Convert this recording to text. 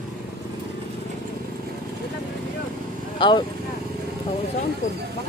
Aw, saan po?